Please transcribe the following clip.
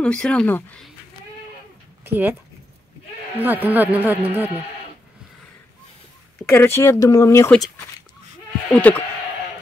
Но все равно. Привет. Ладно, ладно, ладно, ладно. Короче, я думала, мне хоть уток.